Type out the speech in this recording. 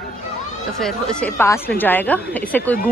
तो फिर उसे पास में जाएगा, इसे कोई।